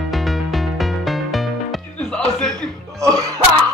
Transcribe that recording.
9 سنتيم.